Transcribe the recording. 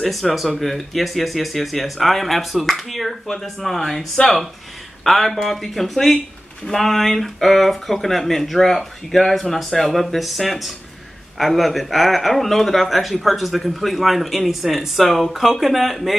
It smells so good. Yes, yes, yes, yes, yes. I am absolutely here for this line. So I bought the complete line of Coconut Mint Drop. You guys, when I say I love this scent, I love it. I don't know that I've actually purchased the complete line of any scent. So Coconut Mint